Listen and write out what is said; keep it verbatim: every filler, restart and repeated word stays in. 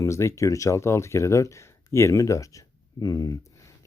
iki kere üç altı, altı kere dört yirmi dört. Hmm.